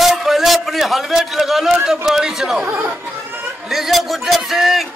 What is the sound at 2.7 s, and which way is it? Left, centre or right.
Speech, right.